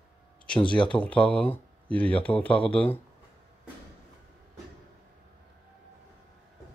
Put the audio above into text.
İkinci yataq otağı, iri yataq otağıdır.